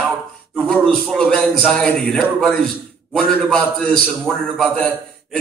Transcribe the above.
The world is full of anxiety, and everybody's wondering about this and wondering about that.